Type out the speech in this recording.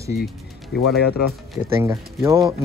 Si igual hay otro que tenga. Yo.